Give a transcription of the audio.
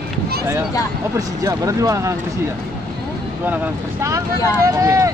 Saya. Oh, Persija. Berarti lu anak-anak Persija? Lu anak-anak Persija? Iya. Oke.